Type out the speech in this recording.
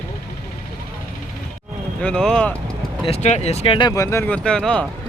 ಇವನು ಎಷ್ಟು ಗಂಟೆ ಬಂದನ್ ಗೊತ್ತಾ ಇವನು?